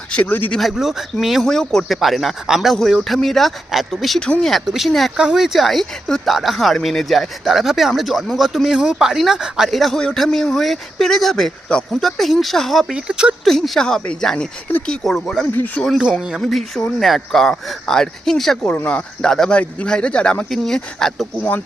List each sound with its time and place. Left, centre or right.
0.3 s speech: left
0.6 s speech: centre
4.5 s speech: centre
12.9 s speech: centre
13.4 s speech: centre
15.5 s speech: left
16.4 s speech: centre